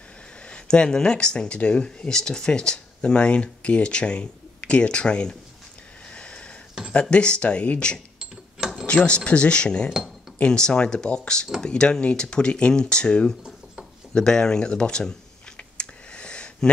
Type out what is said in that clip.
Then the next thing to do is to fit the main gear train. At this stage, just position it inside the box, but you don't need to put it into the bearing at the bottom.